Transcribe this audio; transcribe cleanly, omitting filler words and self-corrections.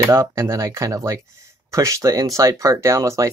It up, and then I kind of like push the inside part down with my